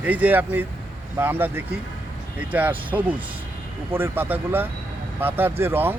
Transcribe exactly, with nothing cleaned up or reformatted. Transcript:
এই যে আপনি বা আমরা দেখি এটা সবুজ, উপরের পাতাগুলা, পাতার যে রং।